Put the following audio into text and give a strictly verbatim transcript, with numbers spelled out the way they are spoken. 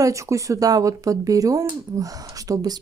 Сюда вот подберем, чтобы.